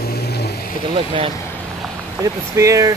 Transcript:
Take a look, man. Look at the Sphere.